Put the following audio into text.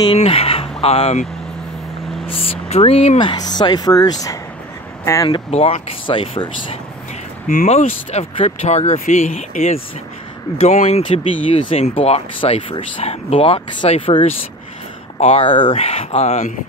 Stream ciphers and block ciphers. Most of cryptography is going to be using block ciphers. Block ciphers are